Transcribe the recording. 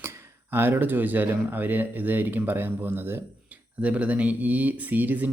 ആരോട് ചോദിച്ചാലും അവർ ഇതായിരിക്കും പറയാൻ പോകുന്നത്. അതേപോലെ തന്നെ ഈ സീരീസിന്റെ.